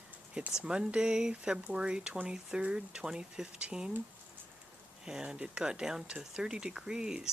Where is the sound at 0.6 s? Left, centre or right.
Centre.